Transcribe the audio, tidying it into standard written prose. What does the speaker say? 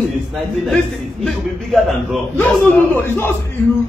Since 1996, it should be bigger than drum. No. It's not. You.